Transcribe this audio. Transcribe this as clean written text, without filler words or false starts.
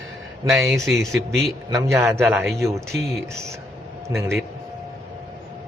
ใน 40 วิน้ำยาจะไหลอยู่ที่ 1 ลิตร